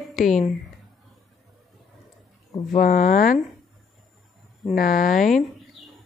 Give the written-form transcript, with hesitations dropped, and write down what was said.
10, 1 9.